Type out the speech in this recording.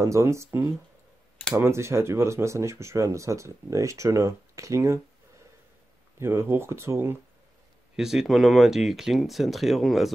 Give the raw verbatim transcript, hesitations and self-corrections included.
Ansonsten kann man sich halt über das Messer nicht beschweren. Das hat eine echt schöne Klinge. Hier hochgezogen. Hier sieht man nochmal die Klingenzentrierung, also.